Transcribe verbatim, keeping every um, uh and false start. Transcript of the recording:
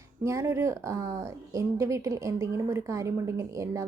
ഞാനൊരു എന്റെ വീട്ടിൽ എന്തെങ്കിലും ഒരു കാര്യമുണ്ടെങ്കിൽ എല്ലാ.